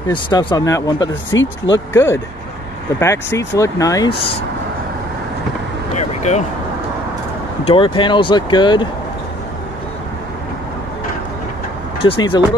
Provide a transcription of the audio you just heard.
His stuff's on that one, but the seats look good. The back seats look nice. There we go. Door panels look good. Just needs a little